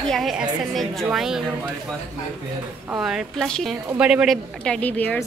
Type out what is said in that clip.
किया है एहसन ने ज्वाइन और प्लशी और बड़े बड़े टेडी बियर्स।